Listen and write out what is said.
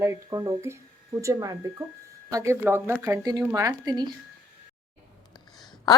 ಇಟ್ಕೊಂಡು ಹೋಗಿ ಪೂಜೆ ಮಾಡಬೇಕು. ಹಾಗೆ ವ್ಲಾಗ್ನ ಕಂಟಿನ್ಯೂ ಮಾಡ್ತೀನಿ.